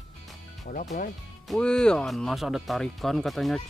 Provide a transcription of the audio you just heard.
Kodok, Noy. Wih, Anas ada tarikan katanya.